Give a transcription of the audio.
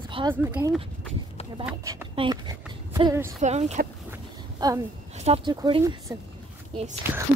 Pause in the game. We're back. My sister's phone kept stopped recording, so yes.